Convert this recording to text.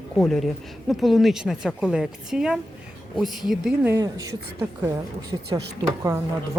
Кольорі. Ну, полунична ця колекція. Ось єдине, що це таке? Ось оця штука на 2.